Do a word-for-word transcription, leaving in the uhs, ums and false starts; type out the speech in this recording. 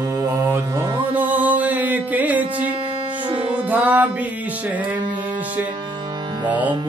অধর এঁকেছি সুধা বিষে মিশে মম।